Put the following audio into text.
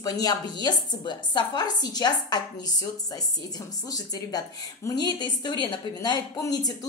Не объестся бы, Сафар сейчас отнесет соседям. Слушайте, ребят, мне эта история напоминает, помните ту